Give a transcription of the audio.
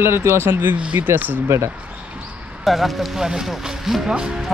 তুই অশান্তি দিতে আসছিস বেটা। রাস্তা তো।